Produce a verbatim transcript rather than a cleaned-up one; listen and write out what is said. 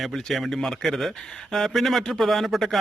Enable ചെയ്യാൻ വേണ്ടി മറക്കരുത്. ആ, പിന്നെ മറ്റൊരു പ്രധാനപ്പെട്ട.